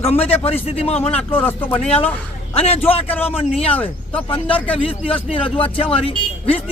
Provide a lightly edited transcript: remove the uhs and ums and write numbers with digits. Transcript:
ગમે તે પરિસ્થિતિમાં અમને આટલો રસ્તો બની આલો અને જો આ કરવામાં નહીં આવે તો 15 કે 20 દિવસની રજૂઆત છે અમારી. 20.